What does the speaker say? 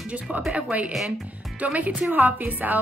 Just put a bit of weight in. Don't make it too hard for yourself.